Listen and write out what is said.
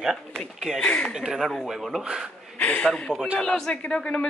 Que hay que entrenar un huevo, ¿no? Estar un poco chalado. No lo sé, creo que no me